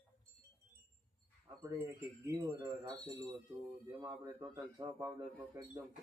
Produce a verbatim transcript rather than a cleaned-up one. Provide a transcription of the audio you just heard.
આપણે એક ગીવ રાખેલું હતું, જેમાં આપણે ટોટલ છ પાવડર પફ એકદમ.